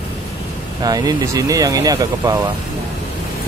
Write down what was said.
Nah, ini di sini yang ini agak ke bawah.